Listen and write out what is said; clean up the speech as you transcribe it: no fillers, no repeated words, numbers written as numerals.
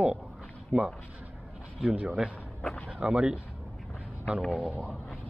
も、まあ、ユンジはね、あまり、